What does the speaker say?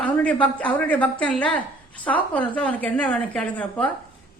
அவருடைய பக்தன்ல சாவு போகிறத உனக்கு என்ன வேணும் கேளுங்கிறப்போ.